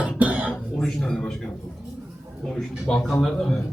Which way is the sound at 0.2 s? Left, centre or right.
Right.